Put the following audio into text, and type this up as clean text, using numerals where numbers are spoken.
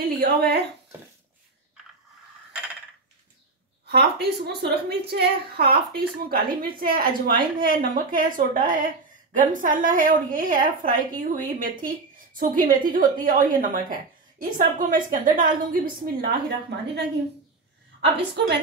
लिया हुआ है। हाफ टी स्पून सुरख मिर्च है, हाफ टी स्पून काली मिर्च है, अजवाइन है, नमक है, सोडा है, गरम मसाला है और ये है फ्राई की हुई मेथी, सूखी मेथी जो होती है, और ये नमक है। इन सबको मैं इसके अंदर डाल दूंगी। बिस्मिल्लाहिर्रहमानिर्रहीम। अब इसको मैंने